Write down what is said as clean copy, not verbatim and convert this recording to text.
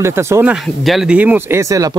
De esta zona, ya les dijimos, esa es la